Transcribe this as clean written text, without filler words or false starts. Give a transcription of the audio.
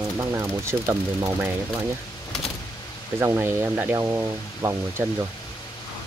Bác nào muốn sưu tầm về màu mè nhé các bác nhé. Cái dòng này em đã đeo vòng ở chân rồi.